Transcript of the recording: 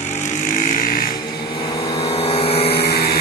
(no speech)